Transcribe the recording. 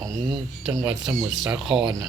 ของจังหวัดสมุทรสาคร